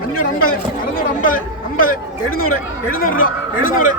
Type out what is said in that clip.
550, 650, 50, 700, 700 രൂപ, 700.